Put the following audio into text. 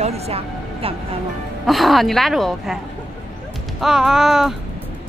脚底下，你敢拍吗？啊，你拉着我，我拍。啊啊！